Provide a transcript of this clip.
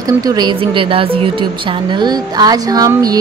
Welcome to Raising Rida's YouTube channel. आज हम ये